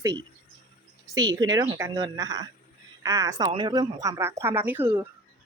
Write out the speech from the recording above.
4 4คือในเรื่องของการเงินนะคะ 2ในเรื่องของความรัก ความรักนี่คือ